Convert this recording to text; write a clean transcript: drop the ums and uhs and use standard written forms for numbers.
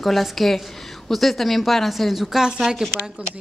Con las que ustedes también puedan hacer en su casa, que puedan conseguir.